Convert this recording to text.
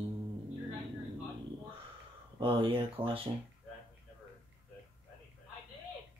Oh yeah, caution.